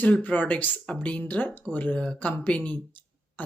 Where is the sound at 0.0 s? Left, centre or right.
Centre.